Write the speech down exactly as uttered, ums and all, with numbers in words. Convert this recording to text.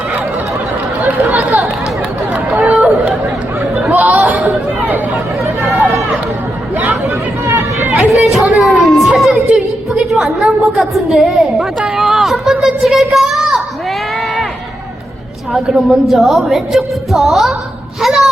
어, 들어갔다. 아유, 와. 근데 저는 사진이 좀 이쁘게 좀 안 나온 것 같은데. 맞아요. 한 번 더 찍을까요? 네. 자, 그럼 먼저 왼쪽부터 하나.